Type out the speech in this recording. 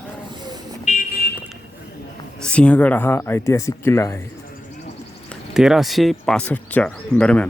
सिंहगड हा ऐतिहासिक किल्ला आहे. 1365च्या दरम्यान.